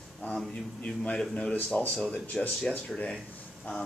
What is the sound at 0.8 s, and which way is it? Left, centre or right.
Speech, left.